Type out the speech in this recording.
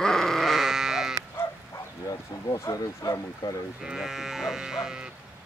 Iar se îngoasă rău și la mâncare aici, noapte, ziua.